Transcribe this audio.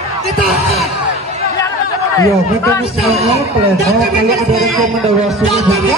Kita. Iyo, mekanismenya pleno, kalau ada rekomendasi dibuka.